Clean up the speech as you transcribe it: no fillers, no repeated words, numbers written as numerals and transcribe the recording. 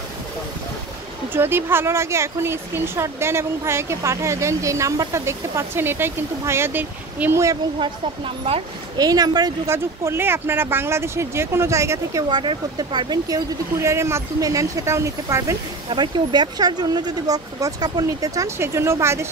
যদি ভালো লাগে এখনই স্ক্রিনশট দেন এবং ভাইয়াকে পাঠিয়ে দেন। যে নাম্বারটা দেখতে পাচ্ছেন এটাই কিন্তু ভাইয়াদের ইমো এবং হোয়াটসঅ্যাপ নাম্বার। এই নাম্বারে যোগাযোগ করলে আপনারা বাংলাদেশের যে কোনো জায়গা থেকে অর্ডার করতে পারবেন। কেউ যদি কুরিয়ারের মাধ্যমে নেন সেটাও নিতে পারবেন। আবার কেউ ব্যবসার জন্য যদি গজ কাপড় নিতে চান সেজন্য ভাইয়াদের।